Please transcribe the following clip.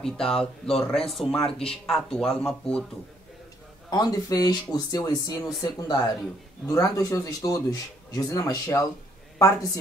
Capital Lourenço Marques, atual Maputo, onde fez o seu ensino secundário. Durante os seus estudos, Josina Machel participou.